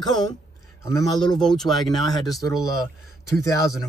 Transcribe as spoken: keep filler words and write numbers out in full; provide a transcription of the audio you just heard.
Home. I'm in my little Volkswagen now. I had this little uh, two thousand.